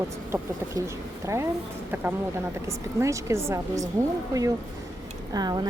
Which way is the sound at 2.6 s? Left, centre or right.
Centre.